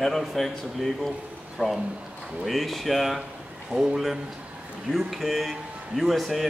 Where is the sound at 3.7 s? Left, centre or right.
Right.